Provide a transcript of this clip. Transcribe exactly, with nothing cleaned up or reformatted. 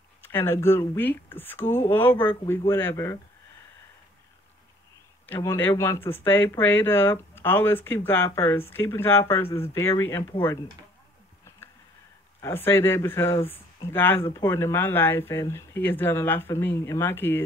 And a good week, school or work week, whatever. I want everyone to stay prayed up. Always keep God first. Keeping God first is very important. I say that because God is important in my life, and he has done a lot for me and my kids.